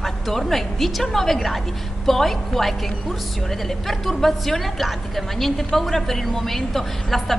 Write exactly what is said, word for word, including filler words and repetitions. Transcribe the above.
Attorno ai diciannove gradi, poi qualche incursione delle perturbazioni atlantiche, ma niente paura, per il momento la stabilità.